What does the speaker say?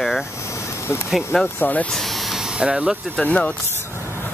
With pink notes on it, and I looked at the notes.